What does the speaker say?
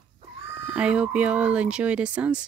I hope you all enjoy the sunset.